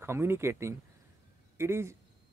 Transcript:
Communicating, it is.